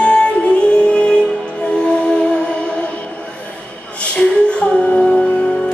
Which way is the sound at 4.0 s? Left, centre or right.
Left.